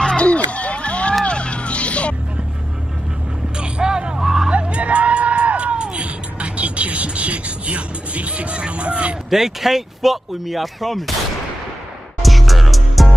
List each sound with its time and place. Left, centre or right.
0.2 s a sound: left
1.2 s music: left
3.5 s vehicle: right
4.2 s music: centre
4.5 s music: right
9.3 s speech: centre
12.2 s music: centre